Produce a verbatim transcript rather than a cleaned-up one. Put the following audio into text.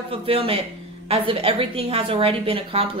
Fulfillment, as if everything has already been accomplished.